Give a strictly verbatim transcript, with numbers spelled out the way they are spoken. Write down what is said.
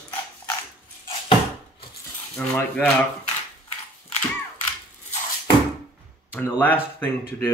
And like that. And the last thing to do.